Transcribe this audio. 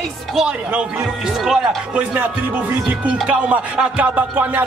Escória. Não viro escória, pois minha tribo vive com calma. Acaba com a minha.